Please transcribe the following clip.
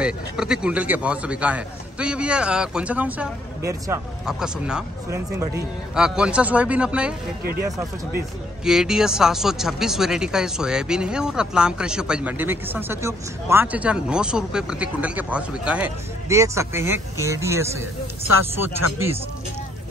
प्रति क्विंटल के भाव से बिका है। तो ये भैया कौन सा गांव से आप? बेरछा। आपका शुभ नाम? सुरेंद्र सिंह भट्टी। कौन सा सोयाबीन अपना है? KDS 726। KDS 726 variety का ये सोयाबीन है और रतलाम कृषि उपज मंडी में किसान साथियों 5,900 रुपये प्रति क्विंटल के भाव से बिका है। देख सकते हैं KDS 726।